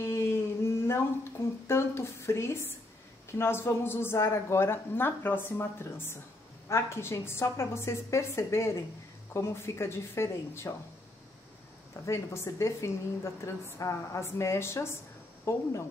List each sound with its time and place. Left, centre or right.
0.0 s a sound: left
1.7 s a woman's voice: left
12.1 s a woman's voice: left